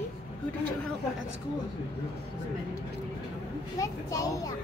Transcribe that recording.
Who did you help at school? Miss Jaya.